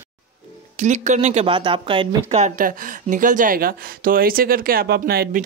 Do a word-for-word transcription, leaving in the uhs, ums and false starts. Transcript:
Click करने के बाद आपका एडमिट कार्ड निकल जाएगा। तो ऐसे करके आप अपना एडमिट।